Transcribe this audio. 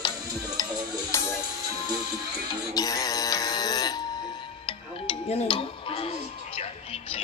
Ganun.